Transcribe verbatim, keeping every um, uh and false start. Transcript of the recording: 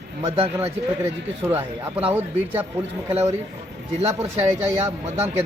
मतदान करण्याची प्रक्रिया जी की सुरू आहे. आपण आहोत बीडच्या पोलीस मुख्यालयावरील जिल्हा परिषद शाळेच्या या मतदान केंद्रावर.